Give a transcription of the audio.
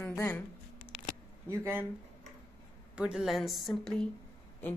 And then you can put the lens simply.